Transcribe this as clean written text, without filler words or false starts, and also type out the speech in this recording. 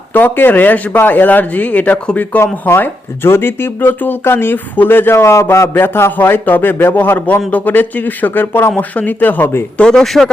ত্বকে র্যাশ বা অ্যালার্জি এটা খুবই কম হয়। যদি তীব্র চুলকানি, ফুলে যাওয়া বা ব্যথা হয় তবে ব্যবহার বন্ধ করে চিকিৎসকের পরামর্শ নিতে হবে। তো দর্শক,